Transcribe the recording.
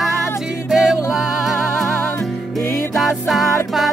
De Beulah e das harpas.